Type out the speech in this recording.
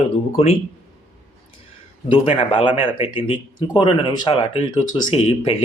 దువ్వుకుని దువ్వెన బల్ల మీద పెట్టింది. ఇంకో 2 నిమిషాలు అటు ఇటు చూసి పెళ్లి.